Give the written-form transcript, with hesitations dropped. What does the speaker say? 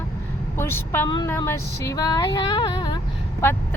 పుష్పం నమః శివాయ. పత్ర.